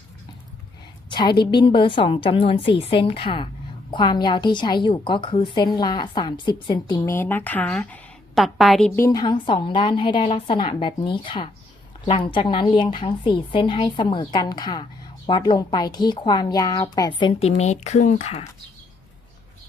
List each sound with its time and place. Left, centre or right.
1.1 s a woman's voice: centre
9.0 s speech: centre